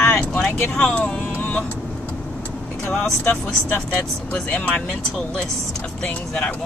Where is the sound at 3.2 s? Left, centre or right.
Left.